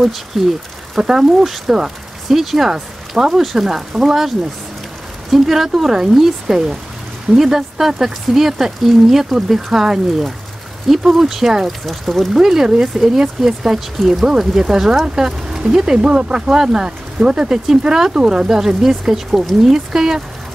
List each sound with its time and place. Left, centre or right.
0.3 s speech: centre
0.9 s speech: centre
5.3 s speech: centre
11.8 s speech: centre
12.4 s speech: centre
18.6 s speech: centre